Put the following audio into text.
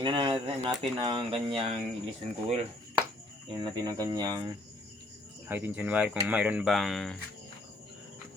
Tingnan natin ang kanyang ignition coil. Tingnan natin ang kanyang high tension wire kung mayroon bang.